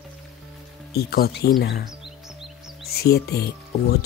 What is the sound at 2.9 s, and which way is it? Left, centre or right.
Speech, left.